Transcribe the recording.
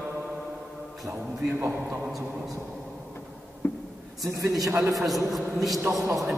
Glauben wir überhaupt noch an sowas? Sind wir nicht alle versucht, nicht doch noch ein